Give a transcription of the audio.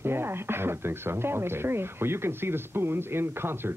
Yeah. I would think so. Family's free. Well, you can see the Spoons in concert.